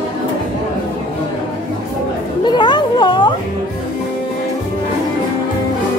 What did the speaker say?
Bravo!